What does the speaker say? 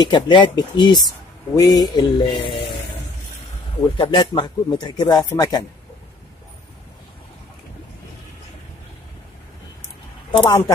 كابلات بتقيس والكابلات متركبه في مكانها. طبعا.